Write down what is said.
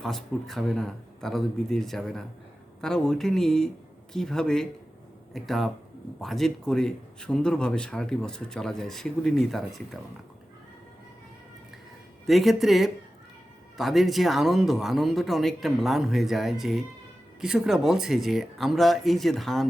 Fast food খাবে না, তারা তো বিদেশ যাবে না, তারা ওইটা নিয়েই কীভাবে একটা বাজেট করে সুন্দরভাবে সারাটি বছর চলা যায় সেগুলি নিয়ে তারা চিন্তা ভাবনা করে। তো এক্ষেত্রে তাদের যে আনন্দটা অনেকটা ম্লান হয়ে যায় যে কৃষকরা বলছে যে আমরা এই যে ধান।